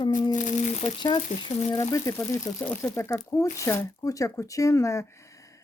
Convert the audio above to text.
Мені почати, що мені робити? Подивіться, оце така куча, куча кучинна.